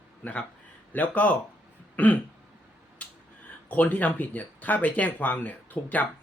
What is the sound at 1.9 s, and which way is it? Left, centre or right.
Throat clearing, left.